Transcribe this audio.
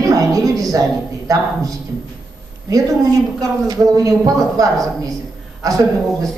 Понимаю, они люди занятые, допустим. Но я думаю, у них бы корона с головы не упала два раза в месяц, особенно в области.